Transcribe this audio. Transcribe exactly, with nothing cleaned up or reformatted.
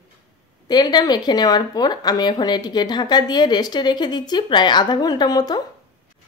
তেলটা মেখে নেওয়ার পর আমি এখন এটিকে ঢাকা দিয়ে রেস্টে রেখে দিচ্ছি প্রায় আধা ঘন্টা মতো।